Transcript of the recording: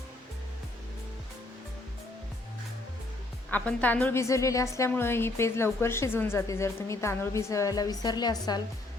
आपण तांदूळ भिजवलेले असल्यामुळं ही पेज लवकर शिजून जाते. जर तुम्ही तांदूळ भिजवायला विसरले असाल.